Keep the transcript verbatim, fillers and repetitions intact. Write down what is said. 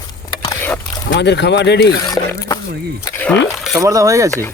আমাদের খাবার রেডি। হুম, খাবার দাওয়া হয়ে গেছে।